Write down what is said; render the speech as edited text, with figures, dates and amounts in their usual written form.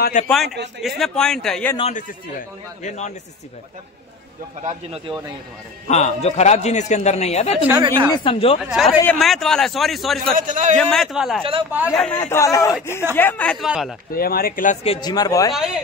बात है, पॉइंट इसमें पॉइंट है, ये नॉन रिसेसिव है, ये नॉन रिसेसिव है। जो खराब जीन होती है वो नहीं है तुम्हारे। हाँ, जो खराब जीन इसके अंदर नहीं है। अबे तुम इंग्लिश समझो। अच्छा, ये मैथ वाला है, sorry sorry sorry, ये मैथ वाला है, ये मैथ वाला है, ये मैथ वाला। तो ये हमारे क्लास के जिमर बॉय।